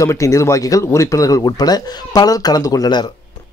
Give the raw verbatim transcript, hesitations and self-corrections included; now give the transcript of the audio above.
Committee நிர்வாகிகள், உறுப்பினர்கள் உட்பட பலர் கலந்து கொண்டனர்.